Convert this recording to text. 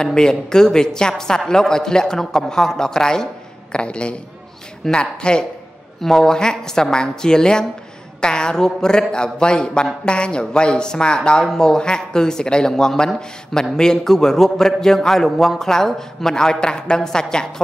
មាន គឺវាចាប់សត្វលោកឲ្យធ្លាក់ក្នុងកំហុសដ៏ក្រៃលែង។ ណដ្ឋិមោហៈសមង្គជាលៀង ការរួបរិទ្ធអ្វីបណ្ដាញអ្វីស្មើដោយមោហៈ គឺសេចក្តីល្ងងមិនមាន គឺវារួបរិទ្ធយើងឲ្យល្ងងខ្លៅ មិនឲ្យត្រាស់ដឹងសច្ចធម៌។